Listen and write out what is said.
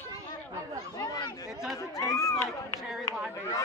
It doesn't taste like cherry limeade.